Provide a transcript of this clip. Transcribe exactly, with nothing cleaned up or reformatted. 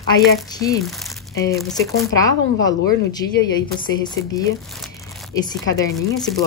Aí aqui, é, você comprava um valor no dia e aí você recebia esse caderninho, esse bloco.